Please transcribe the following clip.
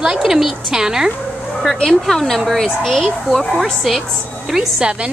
I'd like you to meet Tanner. Her impound number is A44637.